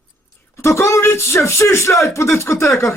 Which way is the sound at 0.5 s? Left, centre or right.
Left.